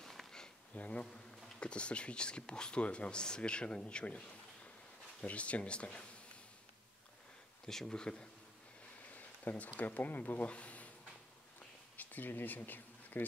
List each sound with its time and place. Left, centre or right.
0.7 s speech: left
5.2 s speech: left
7.6 s speech: centre
9.1 s a sound: left
9.8 s speech: left
12.0 s a sound: left